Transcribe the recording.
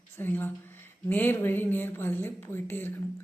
சரிங்களா? நேர் வழி நேர் பாதையில் போயிட்டே இருக்கணும்.